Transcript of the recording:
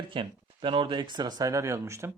Derken ben orada ekstra sayılar yazmıştım.